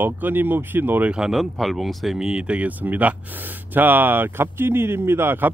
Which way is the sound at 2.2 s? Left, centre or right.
Centre.